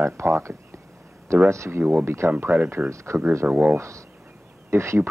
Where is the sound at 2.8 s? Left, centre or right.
Right.